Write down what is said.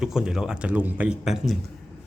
ทุกคนเดี๋ยวเราอาจจะลงไปอีกแป๊บหนึ่ง